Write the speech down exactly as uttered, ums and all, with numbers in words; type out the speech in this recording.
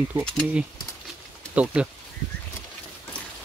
Thuốc mới tốt được.